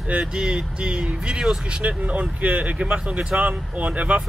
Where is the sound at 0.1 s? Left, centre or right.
Centre.